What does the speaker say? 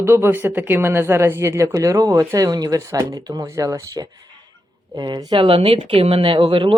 Сподобався такий, в мене зараз є для кольорового, це універсальний, тому взяла ще. Взяла нитки, в мене оверлок.